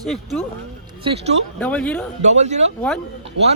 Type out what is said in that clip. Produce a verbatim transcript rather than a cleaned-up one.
Six two six two double zero double zero one. One.